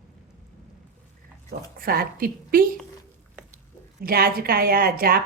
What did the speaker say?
ఒకసారి తిప్పి జాజికాయ.